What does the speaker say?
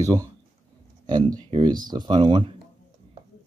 And here is the final one.